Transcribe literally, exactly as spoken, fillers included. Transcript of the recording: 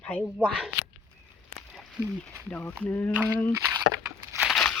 ไผวะ นี่ดอกหนึ่ง